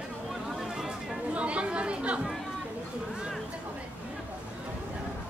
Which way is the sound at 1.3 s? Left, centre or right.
Right.